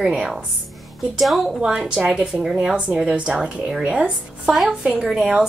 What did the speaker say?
Fingernails. You don't want jagged fingernails near those delicate areas. File fingernails.